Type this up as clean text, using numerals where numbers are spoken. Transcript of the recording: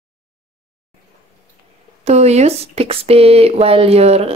To use Pixpay while you're